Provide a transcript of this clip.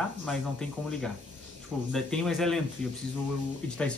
Mas não tem como ligar. Tipo, tem, mas é lento e eu preciso editar esse.